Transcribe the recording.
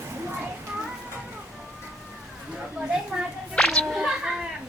บ่ได้มาตั้งแต่